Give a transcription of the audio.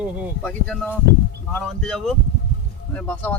পাখির জন্য ভাড়া আনতে যাবো, মানে বাসা।